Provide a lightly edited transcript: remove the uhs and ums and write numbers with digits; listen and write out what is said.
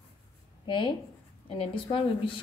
Okay, and then this one will be